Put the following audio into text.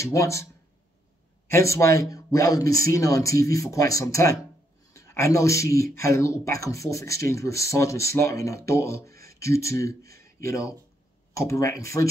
She wants. Hence why we haven't been seeing her on TV for quite some time. I know she had a little back and forth exchange with Sergeant Slaughter and her daughter due to, you know, copyright infringement.